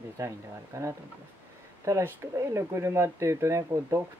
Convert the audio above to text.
デザインではあるかなと思います。ただ、シトロエンの車っていうとね、こう独